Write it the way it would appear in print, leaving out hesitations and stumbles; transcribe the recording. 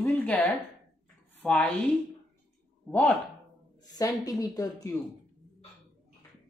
You will get 5 what? Centimeter cube.